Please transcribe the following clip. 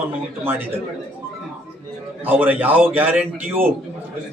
ಉಂಟು ಮಾಡಿದೆ. ಅವರ ಯಾವ ಗ್ಯಾರಂಟಿಯೂ.